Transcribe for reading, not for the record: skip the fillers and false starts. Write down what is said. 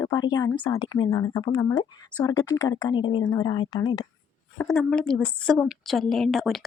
പറയാനും സാധിക്കുമെന്നാണ്. അപ്പം നമ്മൾ സ്വർഗത്തിൽ കടക്കാൻ ഇടവരുന്ന ഒരായത്താണ് ഇത്. അപ്പോൾ നമ്മൾ ദിവസവും ചൊല്ലേണ്ട ഒരു